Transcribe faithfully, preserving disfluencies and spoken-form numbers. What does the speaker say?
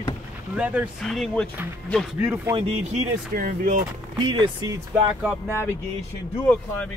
Leather seating, which looks beautiful indeed. Heated steering wheel, heated seats, backup navigation, dual climate.